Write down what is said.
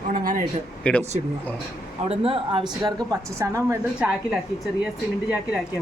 ഉണങ്ങാനായിട്ട് ഇടും. വിരിച്ചിടുക. അവിടുന്ന് ആവശ്യക്കാർക്ക് പച്ചച്ചാണകം വേണ്ടത് ചാക്കിലാക്കി, ചെറിയ സിമെൻറ്റ് ചാക്കിലാക്കി.